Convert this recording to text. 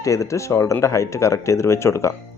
ചെയ്തിട്ട് ഷോൾഡറിന്റെ height correct ചെയ്തിട്ട് വെച്ച് കൊടുക്കാം.